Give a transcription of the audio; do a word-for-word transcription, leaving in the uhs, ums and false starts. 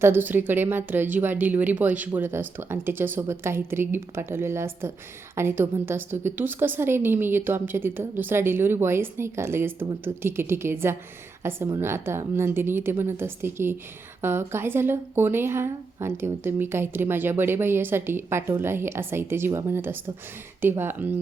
आता दुसरीकडे मात्र जीवा डिलिव्हरी बॉयशी बोलत असतो आणि त्याच्यासोबत काहीतरी गिफ्ट पाठवलेलं असतं आणि तो म्हणत असतो की तूच कसा रे नेहमी येतो आमच्या तिथं, दुसरा डिलिव्हरी बॉयच नाही का? लगेच तो म्हणतो ठीक आहे ठीक आहे जा असं म्हणून. आता नंदिनी इथे म्हणत असते की काय झालं, कोण आहे हा? आणि ते म्हणतो मी काहीतरी माझ्या बडे भैयासाठी पाठवलं आहे असा इथे जीवा म्हणत असतो. तेव्हा.